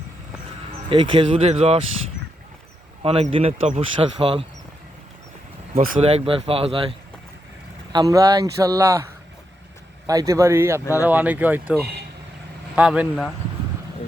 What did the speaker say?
এই খেজুরের রস অনেক দিনের তপস্যার ফল, বছরে একবার পাওয়া যায়। আমরা ইনশাল্লাহ পাইতে পারি, আপনারা অনেকে হয়তো পাবেন না।